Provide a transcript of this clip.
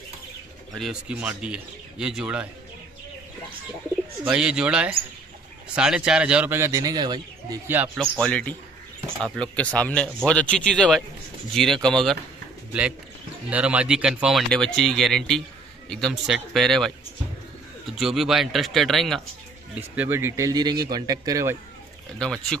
और ये उसकी मादी है। ये जोड़ा है भाई, ये जोड़ा है 4,500 रुपये का देने का है भाई। देखिए आप लोग क्वालिटी आप लोग के सामने, बहुत अच्छी चीज़ है भाई। जीरे कमगर ब्लैक नर मादी कंफर्म, अंडे बच्चे की गारंटी, एकदम सेट पेयर है भाई। तो जो भी भाई इंटरेस्टेड रहेगा डिस्प्ले पे डिटेल दी रहेंगी, कांटेक्ट करें भाई। एकदम अच्छी।